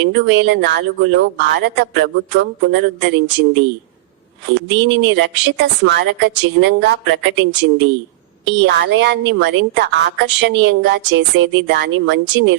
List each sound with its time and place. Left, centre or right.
0.0 s a woman's voice: right
4.9 s a woman's voice: right